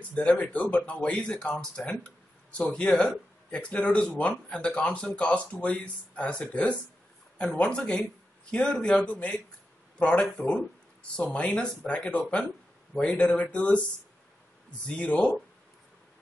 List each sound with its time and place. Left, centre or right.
0.1 s speech: centre
15.0 s speech: centre